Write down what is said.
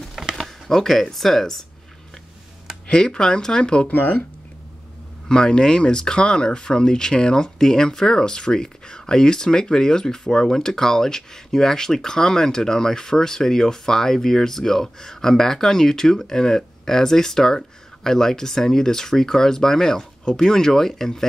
Okay, it says, "Hey Primetime Pokemon, my name is Connor from the channel The Ampharos Freak. I used to make videos before I went to college. You actually commented on my first video 5 years ago. I'm back on YouTube, and as a start, I'd like to send you this free cards by mail. Hope you enjoy, and